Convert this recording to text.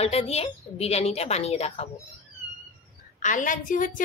দিয়ে বিরিয়ানিটা বানিয়ে দেখাবো। আর লাগছে হচ্ছে।